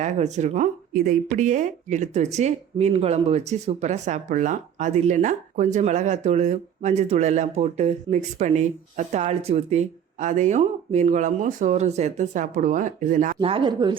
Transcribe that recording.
வேக வச்சுருக்கோம். இதை இப்படியே எடுத்து வச்சு மீன் குழம்பு வச்சு சூப்பராக சாப்பிட்லாம். அது இல்லைன்னா கொஞ்சம் மிளகாத்தூள் மஞ்சத்தூள் எல்லாம் போட்டு மிக்ஸ் பண்ணி தாளித்து ஊற்றி அதையும் மீன் குழம்பும் சோறும் சேர்த்து சாப்பிடுவோம். இது நாகர்கோவில்.